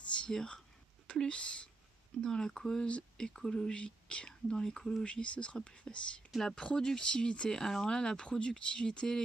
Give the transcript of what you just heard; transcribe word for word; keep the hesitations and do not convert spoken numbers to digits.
Plus dans la cause écologique. Dans l'écologie, ce sera plus facile. La productivité. Alors là, la productivité, les